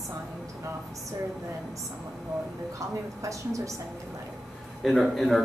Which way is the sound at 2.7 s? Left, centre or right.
Right.